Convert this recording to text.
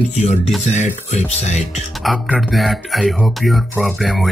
Your desired website. After that, I hope your problem will